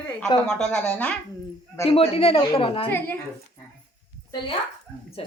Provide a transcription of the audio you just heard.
आता मोठा झालाय ना. ती मोठी नाही लवकर होणार. चल या. चल.